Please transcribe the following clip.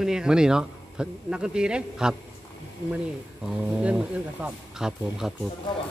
มื้อนี้เนาะ นักดนตรีเด้ ครับ มื้อนี้ อ๋อ มื้ออื่นก็ซ้อม ครับผม ครับผม